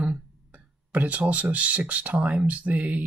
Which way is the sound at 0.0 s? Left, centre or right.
Right.